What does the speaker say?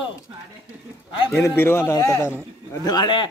ఏంది బిరువు అంటాను.